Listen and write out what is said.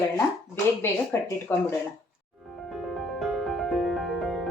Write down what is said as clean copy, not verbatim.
ಬೇಗ ಬೇಗ ಕಟ್ಟಿಟ್ಕೊಂಡ್ಬಿಡೋಣ.